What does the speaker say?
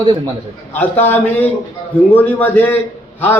आता आम्ही हिंगोलीमध्ये हा.